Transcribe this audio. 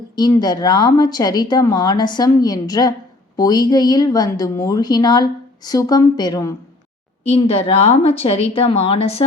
இந்த ராமசரித மானசம் என்ற பொய்கையில் வந்து மூழ்கினால் சுகம் பெறும். இந்த ராமசரித மானச.